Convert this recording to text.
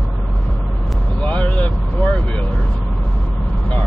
A lot of the four-wheelers, cars.